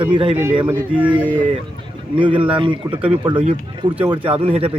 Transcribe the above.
कमी राहिलेली आहे, म्हणजे ती नियोजनला आम्ही कुठं कमी पडलो, हे पुढच्या वर्षी अजून ह्याच्यापेक्षा.